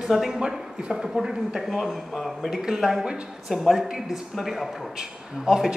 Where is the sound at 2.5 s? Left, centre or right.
Centre.